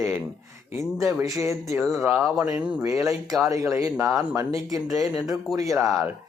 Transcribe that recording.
இந்த விஷயத்தில் ராவணனின் வேலைக்காரிகளை நான் மன்னிக்கின்றேன் என்று கூறுகிறார்.